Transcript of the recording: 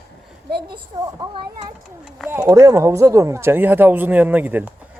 Ben işte oraya gideceğim. Oraya mı, havuza doğru mu gideceksin? İyi, hadi havuzun yanına gidelim.